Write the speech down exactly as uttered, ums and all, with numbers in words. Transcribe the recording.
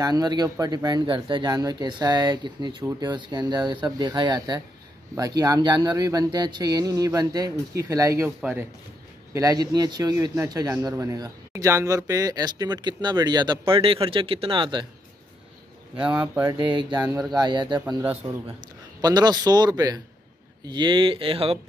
जानवर के ऊपर डिपेंड करता है, जानवर कैसा है, कितनी छूट है उसके अंदर, ये सब देखा जाता है। बाकी आम जानवर भी बनते हैं अच्छे, ये नहीं नहीं बनते, उसकी खिलाई के ऊपर है। खिलाई जितनी अच्छी होगी उतना अच्छा जानवर बनेगा। एक जानवर पे एस्टिमेट कितना बैठ जाता है, पर डे खर्चा कितना आता है? या वहाँ पर डे एक जानवर का आ जाता है पंद्रह सौ रुपये। पंद्रह सौ रुपये। ये एक।